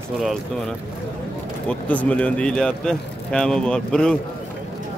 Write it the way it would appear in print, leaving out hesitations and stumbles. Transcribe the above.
So'ralibdi mana. 30 million deyilyapti. Kami bor. 1.